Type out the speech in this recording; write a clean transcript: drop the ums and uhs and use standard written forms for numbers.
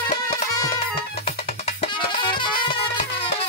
(no speech)